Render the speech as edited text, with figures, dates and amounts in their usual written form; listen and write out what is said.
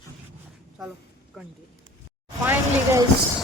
ચાલો, continue. Finally guys.